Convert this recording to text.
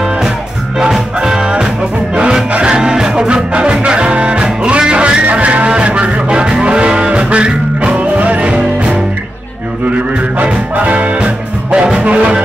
You dirty.